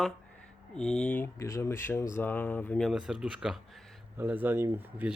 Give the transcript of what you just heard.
I bierzemy się za wymianę serduszka. Ale zanim wjedziemy